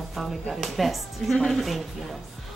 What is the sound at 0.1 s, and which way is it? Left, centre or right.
A woman's voice, centre.